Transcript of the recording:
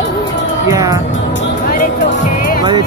Yeah. But it's okay. But it's